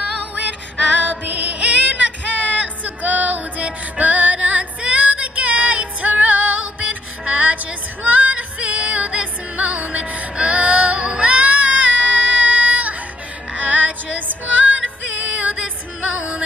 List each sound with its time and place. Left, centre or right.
0.2 s female singing: right
1.0 s music: right
4.0 s female singing: right
13.6 s music: right